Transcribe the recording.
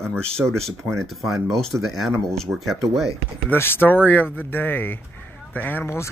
And were so disappointed to find most of the animals were kept away. The story of the day. The animals